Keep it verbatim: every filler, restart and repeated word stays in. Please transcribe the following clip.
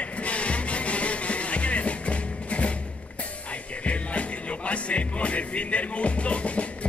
Hay que ver. Hay que ver la que yo pasé con el fin del mundo.